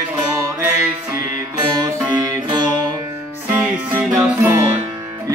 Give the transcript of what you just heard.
Do, re, si, do, si, do, si, si, la, sol.